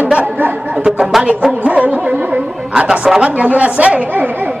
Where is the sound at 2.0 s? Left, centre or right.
Right.